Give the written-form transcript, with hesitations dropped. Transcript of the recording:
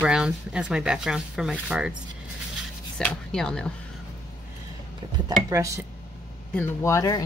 Brown as my background for my cards. So y'all know. I put that brush in the water.